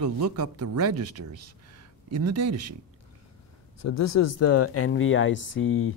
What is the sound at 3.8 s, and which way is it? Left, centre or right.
Speech, left.